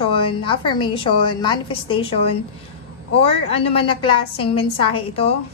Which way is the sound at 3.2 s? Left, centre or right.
Centre.